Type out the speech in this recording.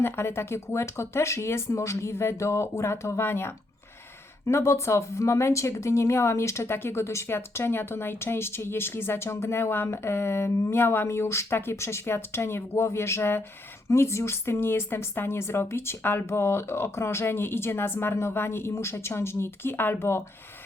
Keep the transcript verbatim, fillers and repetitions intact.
Ale takie kółeczko też jest możliwe do uratowania. No bo co, w momencie, gdy nie miałam jeszcze takiego doświadczenia, to najczęściej jeśli zaciągnęłam, miałam już takie przeświadczenie w głowie, że nic już z tym nie jestem w stanie zrobić, albo okrążenie idzie na zmarnowanie i muszę ciąć nitki, albo